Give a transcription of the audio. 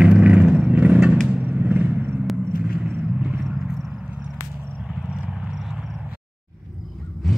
(no speech)